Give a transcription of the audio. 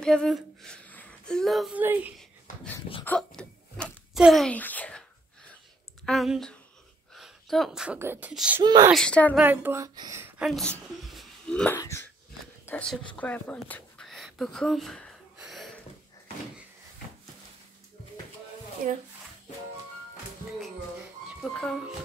You have a lovely hot day. And don't forget to smash that like button and smash that subscribe button to become.